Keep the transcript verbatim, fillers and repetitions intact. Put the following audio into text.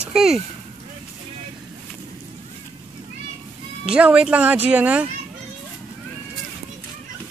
Okay. Gian, wait lang ha, Gian ha.